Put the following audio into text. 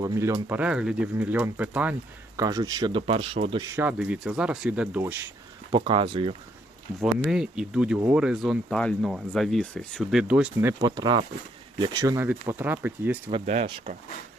Мільйон переглядів, мільйон питань. Кажуть, що до першого доща, дивіться, зараз іде дощ. Показую. Вони йдуть горизонтально, завіси. Сюди дощ не потрапить. Якщо навіть потрапить, є ведешка.